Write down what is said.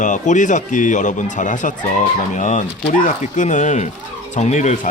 자, 꼬리잡기 여러분 잘 하셨죠? 그러면 꼬리잡기 끈을 정리를 잘